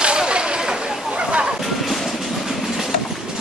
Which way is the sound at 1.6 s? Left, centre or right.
Centre.